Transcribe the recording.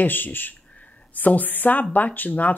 Estes são sabatinados.